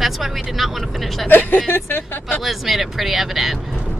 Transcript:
That's why we did not want to finish that sentence, but Liz made it pretty evident.